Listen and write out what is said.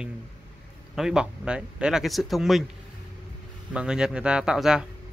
nó bị bỏng. Đấy, đấy là cái sự thông minh mà người Nhật người ta tạo ra.